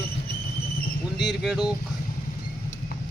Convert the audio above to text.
उंदीर, बेडूक.